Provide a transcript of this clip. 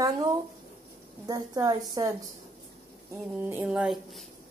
Channel that I said in like.